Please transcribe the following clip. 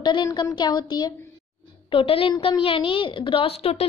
Total income क्या होती है? टोटल इनकम यानी ग्रॉस टोटल।